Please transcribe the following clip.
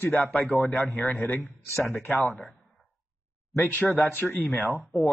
Do that by going down here and hitting send a calendar. Make sure that's your email or